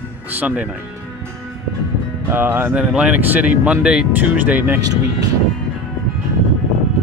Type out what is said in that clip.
Sunday night. And then Atlantic City, Monday, Tuesday next week.